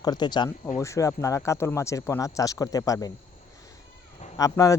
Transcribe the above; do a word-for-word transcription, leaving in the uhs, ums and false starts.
করতে চান, অবশ্যই আপনারা কাতল মাছের পোনা চাষ করতে পারবেন। আপনারা।